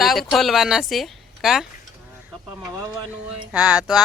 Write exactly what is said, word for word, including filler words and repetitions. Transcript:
ખોલવાના છે કા? કપામાં વાવવાનું હોય. હા, તો.